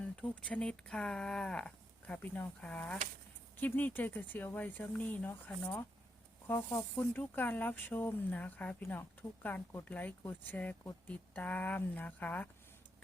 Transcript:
ทุกชนิดค่ะ ค่ะพี่น้องค่ะ คลิปนี้ใจกระเสียไว้ซ้ำนี่เนาะค่ะเนาะ ขอขอบคุณทุกการรับชมนะคะ พี่น้องทุกการกดไลค์กดแชร์กดติดตามนะคะ